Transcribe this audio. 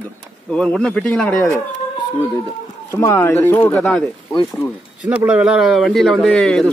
ஒன்றும் ஃபிட்டிங்லாம் கிடையாது, சும்மா இது ஷோவுக்கு தான். இது சின்ன பிள்ளை விளையாட வண்டியில் வந்து இது.